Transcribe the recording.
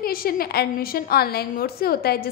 में admission online mode से होता है।